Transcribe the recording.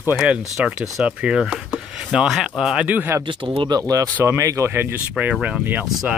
Go ahead and start this up here. Now I do have just a little bit left, so I may go ahead and just spray around the outside.